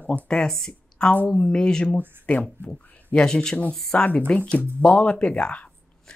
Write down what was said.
Acontece ao mesmo tempo e a gente não sabe bem que bola pegar.